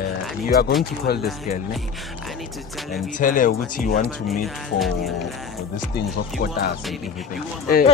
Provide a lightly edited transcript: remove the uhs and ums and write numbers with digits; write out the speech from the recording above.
You are going to call this girl, ne? And tell her ukuthi you want to meet for these things of quotas and everything.